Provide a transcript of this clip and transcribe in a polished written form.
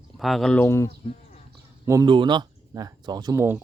พากันลง งมดูเนาะนะ2 ชั่วโมง